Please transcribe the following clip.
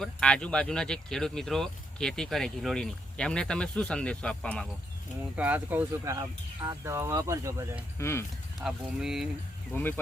આજુબાજુના જે ખેડૂત મિત્રો ખેતી કરે ગિલોડીની, એમને તમે શું સંદેશો આપવા માંગો? હું તો આજ કહું છું કે આ દવા વાપરજો બધા. આ ભૂમિ. ભૂમિ.